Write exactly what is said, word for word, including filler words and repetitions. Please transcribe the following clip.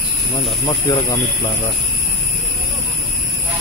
சும்மா இந்த அட்மாஸ்பியரை காமிக்கலாங்க.